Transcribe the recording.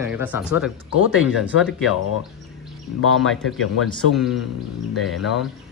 Người ta sản xuất được, cố tình sản xuất cái kiểu bo mạch theo kiểu nguồn xung để nó.